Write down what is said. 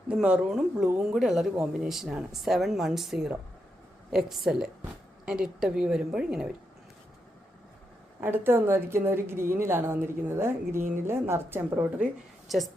ഇത് മെറൂണും ബ്ലൂവും കൂടി ഉള്ളൊരു കോമ്പിനേഷനാണ്. 710 XL. അതിന്റെ ഇട്ട വ്യൂ വരുമ്പോൾ ഇങ്ങനെ വരും. അടുത്ത വന്നിരിക്കുന്ന ഒരു ഗ്രീനിലാണ് വന്നിരിക്കുന്നത്. ഗ്രീനിൽ നിറച്ച് എംബ്രോയ്ഡറി, ചെസ്റ്റ്.